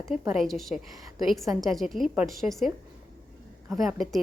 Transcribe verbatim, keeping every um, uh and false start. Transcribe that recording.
ભરાઈ જશે. તો એક સંચા જેટલી પડશે સેવ. હવે આપણે તેલ.